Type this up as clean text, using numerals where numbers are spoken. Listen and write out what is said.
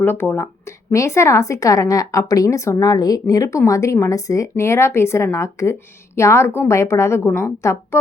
போகலாம். மேச ராசிக்காரங்க அப்படின்னு சொன்னாலே நெருப்பு மாதிரி மனசு, நேராக பேசுகிற நாக்கு, யாருக்கும் பயப்படாத குணம், தப்பை.